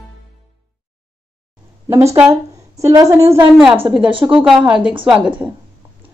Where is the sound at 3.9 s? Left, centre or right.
Right.